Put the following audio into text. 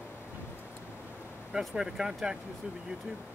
Best way to contact you is through the YouTube?